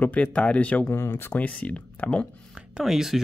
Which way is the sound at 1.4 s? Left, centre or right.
Left.